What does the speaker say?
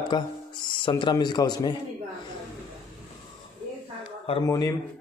आपका संतरा music house में हारमोनियम।